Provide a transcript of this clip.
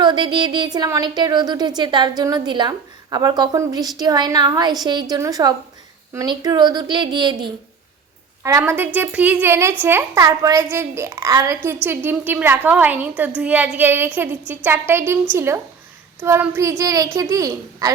রোদে দিয়ে দিয়েছিলাম, অনেকটাই রোদ উঠেছে তার জন্য দিলাম। আবার কখন বৃষ্টি হয় না হয় সেই জন্য সব মানে একটু রোদ উঠলেই দিয়ে দিই। আর আমাদের যে ফ্রিজ এনেছে তারপরে যে আর কিছু ডিম টিম রাখা হয়নি, তো ধুয়ে আজকে রেখে দিচ্ছি। 4টাই ডিম ছিল, তো ভাবলাম ফ্রিজে রেখে দিই। আর।